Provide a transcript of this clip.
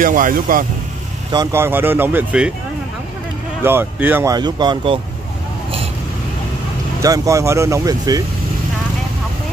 Đi ra ngoài giúp con. Cho con coi hóa đơn đóng viện phí. Rồi, đi ra ngoài giúp con cô. Cho em coi hóa đơn đóng viện phí.